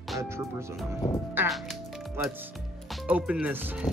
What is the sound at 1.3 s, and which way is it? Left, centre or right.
Speech, centre.